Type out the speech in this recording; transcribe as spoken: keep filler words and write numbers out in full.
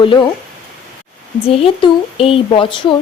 হলো, যেহেতু এই বছর।